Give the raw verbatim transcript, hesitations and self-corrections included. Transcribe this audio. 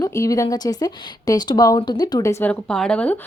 ఈ విధంగా చేస్తే టేస్ట్ బాగుంటుంది, టూ డేస్ వరకు పాడవదు.